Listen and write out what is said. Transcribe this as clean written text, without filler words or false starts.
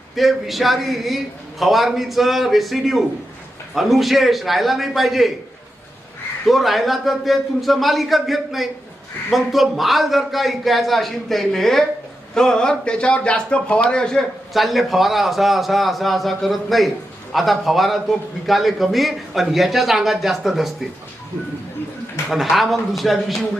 ते विषारी फवारणीचं रेसिड्यू, अनुशेष राहिला नाही पाहिजे. तो राहिला तर ते तुमचं माल विकत घेत नाही. मग तो माल जर का इकायचा असेल त्याले, तर त्याच्यावर जास्त फवारे असे चालले, फवारा असा असा असा असा करत नाही. आता फवारा तो पिकाले कमी आणि याच्याच अंगात जास्त धसते आणि हा मग दुसऱ्या दिवशी.